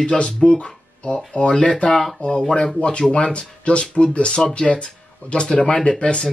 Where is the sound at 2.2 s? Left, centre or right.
Left.